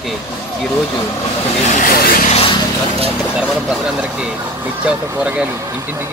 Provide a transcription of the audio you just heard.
ఈరోజు ఒక వెహికల్తో ఇక్కడ ధర్మవరం ప్రజలందరికీ నిత్యావసర కూరగాయలు ఇంటింటికి.